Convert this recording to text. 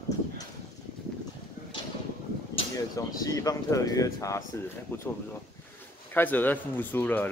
营业中，西方特约茶室，哎，不错不错，开始有在复苏了。